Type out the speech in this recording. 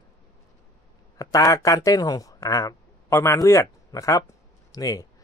อัตราการเต้นของ ปริมาณเลือดนะครับ นี่